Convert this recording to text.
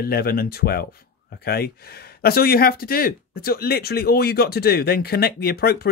11 and 12. Okay, that's all you have to do. That's literally all you got to do. Then connect the appropriate